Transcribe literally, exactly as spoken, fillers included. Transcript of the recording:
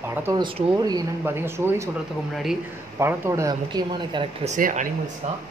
படத்தோட ஸ்டோரி என்னென்னு பார்த்தீங்கன்னா, ஸ்டோரி சொல்கிறதுக்கு முன்னாடி படத்தோட முக்கியமான கேரக்டர்ஸே அனிமல்ஸ் தான்.